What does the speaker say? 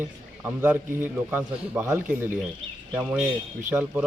आमदारकी ही लोकांसाठी बहाल केलेली आहे. त्यामुळे विशाल परब.